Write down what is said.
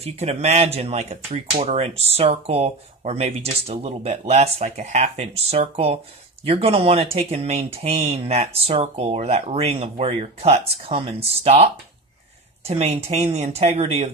If you can imagine like a 3/4 inch circle, or maybe just a little bit less, like a 1/2 inch circle, you're going to want to take and maintain that circle or that ring of where your cuts come and stop to maintain the integrity of